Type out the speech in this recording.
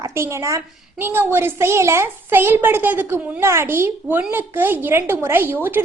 பார்த்தீங்கன்னா நீங்க ஒரு செயலை செயல்படுத்துறதுக்கு முன்னாடி 1க்கு 2 முறை யோசிச்சு.